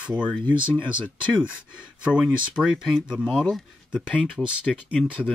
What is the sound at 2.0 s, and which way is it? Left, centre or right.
Speech, right.